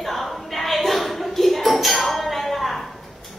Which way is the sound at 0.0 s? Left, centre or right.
Centre.